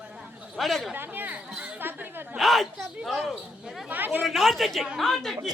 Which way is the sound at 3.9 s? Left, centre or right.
Right.